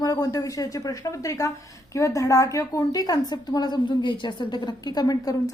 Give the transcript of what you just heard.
तुम्हाला कोणत्या विषयाची प्रश्नपत्रिका किंवा धडा किंवा कोणती कन्सेप्ट तुम्हाला समजून घ्यायची असेल तर नक्की कमेंट करून.